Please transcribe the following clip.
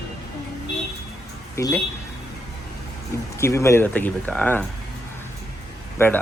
ಇಲ್ಲಿ ಇದ್ ಕಿವಿ ಮೇಲೆ ತೆಗಿಬೇಕಾ? ಬೇಡ.